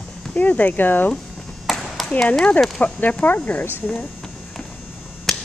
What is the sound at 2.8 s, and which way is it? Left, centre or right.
Speech, left.